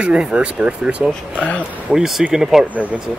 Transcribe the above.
Reverse birth yourself? What do you seek in a partner, Vincent?